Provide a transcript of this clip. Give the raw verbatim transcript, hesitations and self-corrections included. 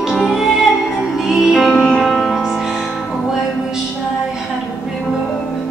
In the knees. Oh, I wish I had a river.